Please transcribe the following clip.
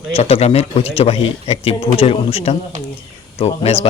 চট্টগ্রামের ঐতিহ্যবাহী একটি ভোজের অনুষ্ঠান। তো মেজবা।